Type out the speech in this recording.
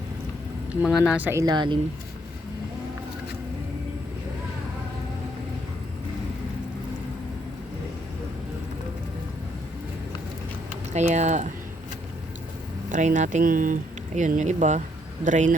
Mga nasa ilalim. Kaya try nating, ayun yung iba dry na.